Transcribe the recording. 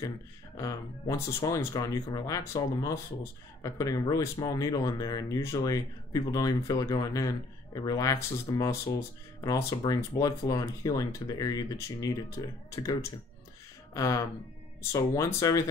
And once the swelling's gone, you can relax all the muscles by putting a really small needle in there, and usually people don't even feel it going in. It relaxes the muscles and also brings blood flow and healing to the area that you need it to go to. So once everything